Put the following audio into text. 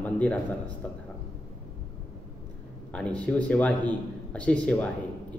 मंदिराचा रस्ता धरा. आणि शिवसेवा ही अशी सेवा आहे की.